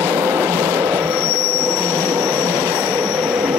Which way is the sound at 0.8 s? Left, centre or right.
Right.